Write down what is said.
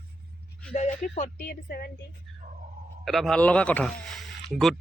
দৈ গাখীৰ 40, এইটো 70। এটা ভাল লগা কথা, গুড।